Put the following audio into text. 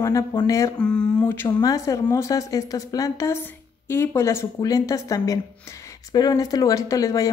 Van a poner mucho más hermosas estas plantas y pues las suculentas también. Espero en este lugarcito les vaya.